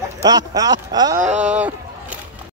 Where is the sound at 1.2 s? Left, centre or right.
Right.